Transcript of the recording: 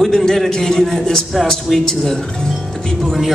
We've been dedicating it this past week to the people in the